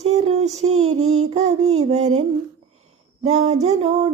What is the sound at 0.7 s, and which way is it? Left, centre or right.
Child singing, right.